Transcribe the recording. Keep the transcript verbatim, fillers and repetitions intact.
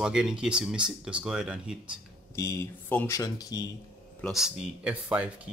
So again, in case you miss it, just go ahead and hit the function key plus the F five key.